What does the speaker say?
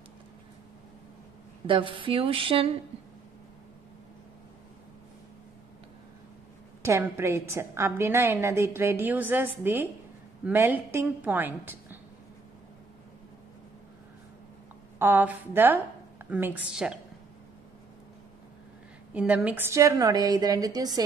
The fusion temperature அப்படின்னா என்னது? It reduces the melting point of the mixture. இந்த மிக்ஸ்சர்னுடைய இது ரெண்டுத்தையும்.